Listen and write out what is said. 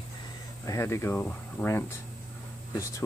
I had to go rent this tool.